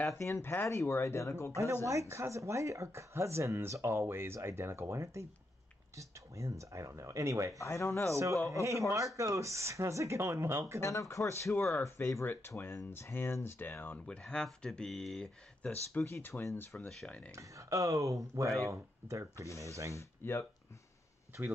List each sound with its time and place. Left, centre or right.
0.1 s speech: left
1.9 s speech: right
7.5 s speech: left
8.1 s speech: right
10.8 s speech: left
12.3 s speech: left
13.9 s speech: centre
16.2 s speech: left
17.4 s speech: right
19.3 s speech: left